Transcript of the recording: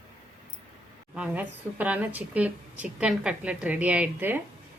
வாங்க, சூப்பரான chicken cutlet ready ஆகிடுது.